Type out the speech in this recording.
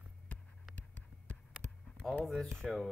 All this shows.